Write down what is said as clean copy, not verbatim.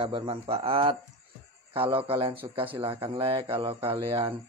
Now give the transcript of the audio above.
Bermanfaat. Kalau kalian suka silahkan like, kalau kalian